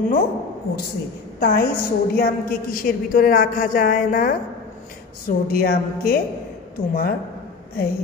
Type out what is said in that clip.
করছে। তাই সোডিয়ামকে কিসের ভিতরে রাখা যায় না? সোডিয়ামকে তোমার এই।